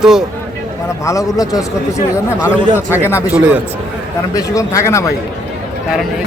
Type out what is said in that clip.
তো মানে ভালোগুলো চয়েস করতেছি, বুঝলেন না, ভালোগুলো থাকে না বেশি চলে যাচ্ছে। কারণ বেশিক্ষণ থাকে না ভাই, কারণ।